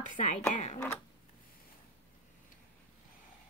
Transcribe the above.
Upside down.